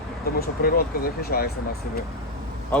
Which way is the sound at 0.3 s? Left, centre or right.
Left.